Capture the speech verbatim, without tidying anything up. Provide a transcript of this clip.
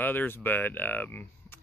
Others, but um,